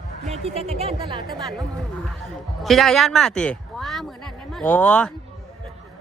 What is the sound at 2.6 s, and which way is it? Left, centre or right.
Speech, centre.